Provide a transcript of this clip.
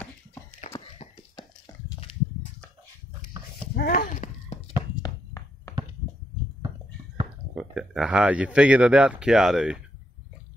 Aha, you figured it out, Kearu.